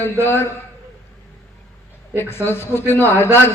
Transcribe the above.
અંદર એક સંસ્કૃતિનો આધાર.